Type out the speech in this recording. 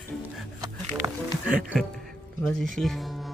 Diba, Sisi?